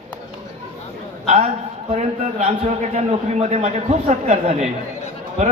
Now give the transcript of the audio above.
आजपर्यंत ग्रामसेवकाच्या नोकरीमध्ये माझे खूप सत्कार झाले.